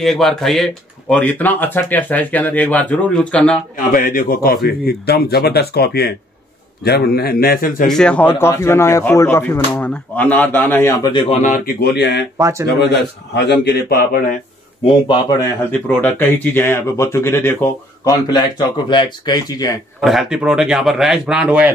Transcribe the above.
एक बार खाइए और इतना अच्छा टेस्ट है इसके अंदर, एक बार जरूर यूज करना। यहाँ पे देखो कॉफी, एकदम जबरदस्त कॉफी है। जब नेशनल से इसे हॉट कॉफी बनाओ या कोल्ड कॉफी बनाओ, है ना। अनार दाना है यहाँ पर देखो, अनार की गोलियां हैं, जबरदस्त हजम के लिए पापड़ है, मूंग पापड़ है, हेल्थी प्रोडक्ट कई चीजें हैं यहाँ पे। बच्चों के लिए देखो कॉर्नफ्लेक्स, चोको फ्लेक्स, कई चीजें हैं। और हेल्थी प्रोडक्ट यहाँ पर rice brand oil.